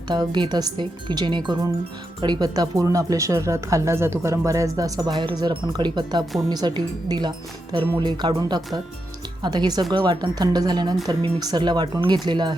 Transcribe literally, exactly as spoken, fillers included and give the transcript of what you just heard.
घेत असते की जेणेकरून कढीपत्ता पूर्ण आपल्या शरीरात खाल्ला जातो, कारण बऱ्याचदा असं बाहेर जर आपण कढीपत्ता फोडणीसाठी दिला तर मुले काढून टाकतात. आता हे सगळं वाटण थंड झाल्यानंतर मी मिक्सरला वाटून घेतलेलं आहे.